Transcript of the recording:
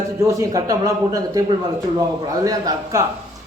ஜோசியம் கட்டமெல்லாம் போட்டு அந்த டேபிள் மேலே சொல்லுவாங்க போல. அதுலேயே அந்த அக்கா.